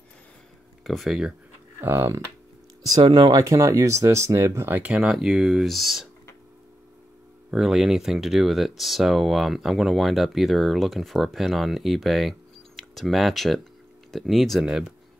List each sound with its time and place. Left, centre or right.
0.8 s speech: centre
1.8 s speech: right
3.0 s speech: right
4.9 s speech: centre
7.5 s speech: centre